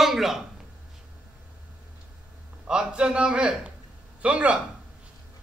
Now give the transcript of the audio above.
संग्राम। अच्छा नाम है संग्राम।